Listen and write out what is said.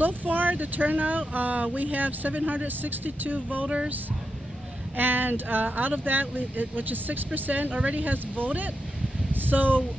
So far, the turnout, we have 762 voters, and out of that, which is 6%, already has voted. So.